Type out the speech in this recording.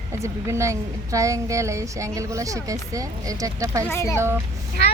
এই যে বিভিন্ন ট্রায়াঙ্গেল, এই অ্যাঙ্গেলগুলো শিখাইছে। এটা একটা পাইছিল।